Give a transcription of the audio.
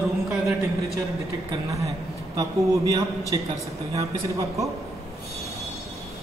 Room का अगर temperature detect करना है तो आपको वो भी आप चेक कर सकते हो। यहाँ पे सिर्फ आपको।